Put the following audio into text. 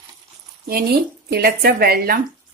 ഇനി തിളച്ച വെള്ളം.